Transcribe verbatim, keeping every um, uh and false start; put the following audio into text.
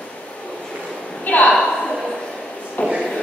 Get off.